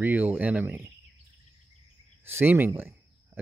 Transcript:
Real enemy. Seemingly.